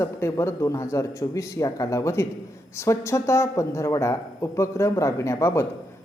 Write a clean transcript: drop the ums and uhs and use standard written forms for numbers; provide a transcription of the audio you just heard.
September 2024 या कालावधीत स्वच्छता पंधरवडा उपक्रम राबविण्याबाबत.